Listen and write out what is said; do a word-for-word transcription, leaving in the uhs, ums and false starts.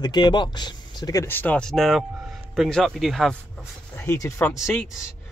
The gearbox. So to get it started now, brings up, you do have heated front seats.